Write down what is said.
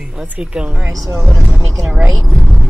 Let's get going. Alright, so what am I making it right?